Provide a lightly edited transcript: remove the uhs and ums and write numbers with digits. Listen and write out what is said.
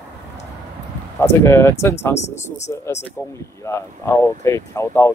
它这个正常时速是20公里啦，然后可以调到。